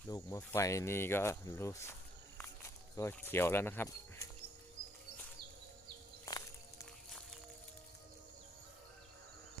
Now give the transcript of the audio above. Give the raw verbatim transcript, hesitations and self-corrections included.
ลูกมะไฟนี่ก็รู้ ก็เขียวแล้วนะครับ